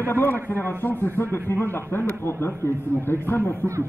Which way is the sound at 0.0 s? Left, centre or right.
Left.